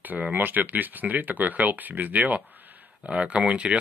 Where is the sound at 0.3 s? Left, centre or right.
Right.